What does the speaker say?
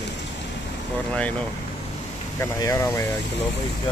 ఓరు నాయను, ఇంకా నయ్యారామయ్య, ఇంక లోపల ఇంకా.